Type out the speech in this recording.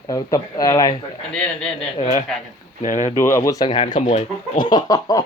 เอาตะอะไร อันนี้ เออ เนี่ยนะดูอาวุธสังหารขโมยโอ้โห